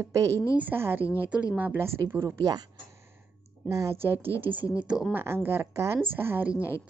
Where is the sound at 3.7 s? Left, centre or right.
Right.